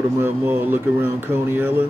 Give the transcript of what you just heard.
Mall, look around Coney Island.